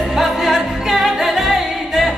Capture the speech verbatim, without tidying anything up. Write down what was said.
Pasear, qué deleite.